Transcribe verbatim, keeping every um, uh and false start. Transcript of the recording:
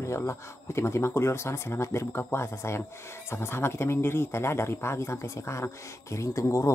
Ya Allah, oh, teman-temanku di luar sana, selamat berbuka puasa sayang. Sama-sama kita menderita lah dari pagi sampai sekarang. Kering tenggorokan.